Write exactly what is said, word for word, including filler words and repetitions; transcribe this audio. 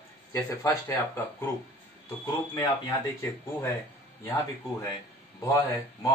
जैसे फर्स्ट है आपका क्रूप, तो क्रूप में आप यहाँ देखिए कु है, यहाँ भी कु है, भ है, म।